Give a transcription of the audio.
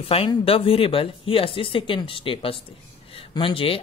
Define the variable ही अशी second step असते. म्हणजे.